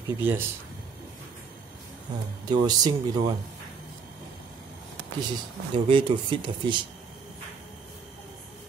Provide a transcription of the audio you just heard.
PBS. They will sink below one. This is the way to feed the fish.